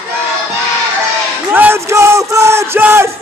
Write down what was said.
Let's go, franchise!